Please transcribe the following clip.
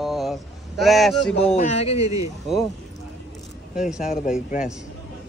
Crash बोय हो। खै सागर भाइ क्र्यास।